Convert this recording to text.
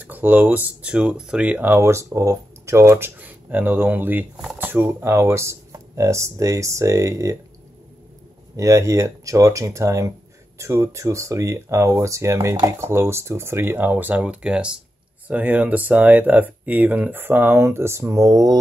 Close to 3 hours of charge and not only 2 hours as they say. Yeah, here charging time 2 to 3 hours. Yeah, maybe close to 3 hours, I would guess. So here on the side I've even found a small